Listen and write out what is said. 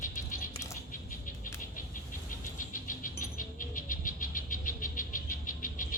(no speech)